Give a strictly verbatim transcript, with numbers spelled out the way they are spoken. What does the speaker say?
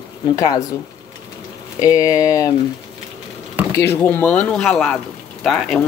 No caso, é o queijo romano ralado, tá? É um